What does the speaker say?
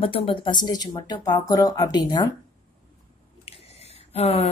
59% மட்டும் பார்க்குறோம் அப்படின்னா.